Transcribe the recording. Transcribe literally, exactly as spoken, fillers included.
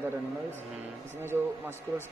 Other animals. इसमें जो muscular.